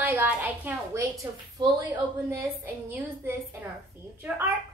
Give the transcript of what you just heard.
My god, I can't wait to fully open this and use this in our future art.